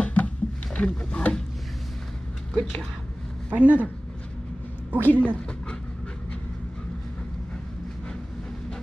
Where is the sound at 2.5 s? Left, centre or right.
Centre.